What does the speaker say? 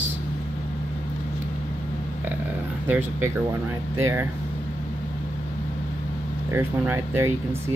There's a bigger one right there. There's one right there. You can see.